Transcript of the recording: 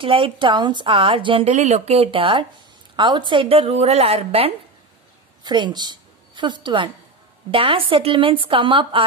Satellite towns are generally located outside the rural urban fringe. Fifth one, dash settlements come up.